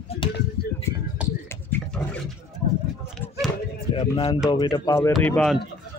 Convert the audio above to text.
Fernando with the power rebound.